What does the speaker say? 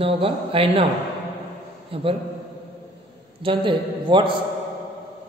होगा। I now यहाँ पर जानते हैं व्हाट्स।